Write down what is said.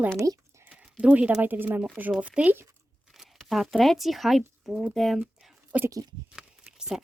Зелений. Другий давайте візьмемо жовтий. Та третій хай буде ось такий. Все.